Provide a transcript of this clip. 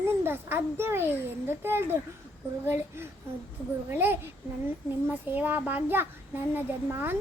ನನ್ನಿಂದ ಸಾಧ್ಯವೇ ಎಂದು ಕೇಳಿದರು. ಗುರುಗಳೇ, ನಿಮ್ಮ ಸೇವಾ ಭಾಗ್ಯ ನನ್ನ.